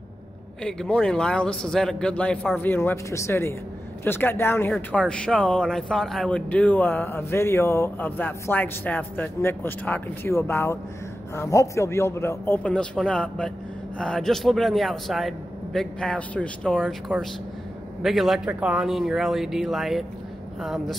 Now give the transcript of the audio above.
Hey, good morning, Lyle. This is Ed at Goodlife RV in Webster City. Just got down here to our show, and I thought I would do a video of that Flagstaff that Nick was talking to you about. Hopefully you'll be able to open this one up, but just a little bit on the outside, big pass-through storage, of course, big electric awning, your LED light. The